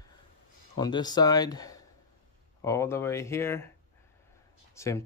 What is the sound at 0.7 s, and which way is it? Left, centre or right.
Speech, centre.